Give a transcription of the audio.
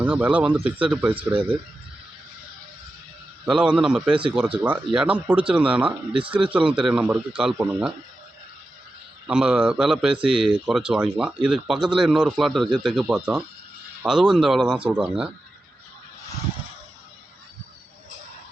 விலை வந்து fixed price கிடையாது. விலை வந்து நம்ம பேசி குறைச்சிக்கலாம். இடம் பிடிச்சிருந்ததுன்னா டிஸ்கிரிப்ஷனில் தெரிய நம்பருக்கு கால் பண்ணுங்கள். நம்ம விலை பேசி குறைச்சி வாங்கிக்கலாம். இதுக்கு பக்கத்தில் இன்னொரு ஃப்ளாட் இருக்குது, தெற்கு பார்த்தோம். அதுவும் இந்த விலை தான் சொல்கிறாங்க.